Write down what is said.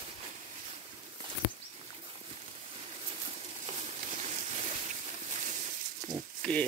Oke.